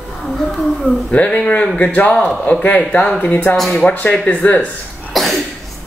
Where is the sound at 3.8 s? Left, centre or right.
Left.